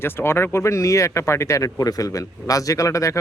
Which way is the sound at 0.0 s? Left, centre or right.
Left.